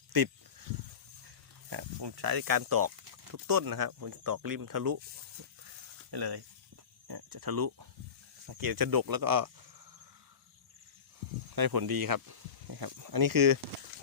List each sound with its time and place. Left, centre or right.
0.1 s speech: right
1.7 s speech: right
6.1 s speech: right
11.5 s speech: right